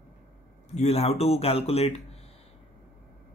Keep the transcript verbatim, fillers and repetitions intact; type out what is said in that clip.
You will have to calculate.